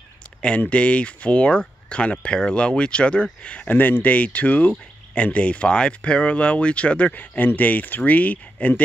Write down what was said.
and day 4 kind of parallel each other, and then day 2 and day 5 parallel each other, and day 3 and day